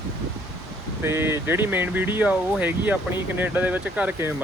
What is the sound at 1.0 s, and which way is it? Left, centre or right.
Speech, centre.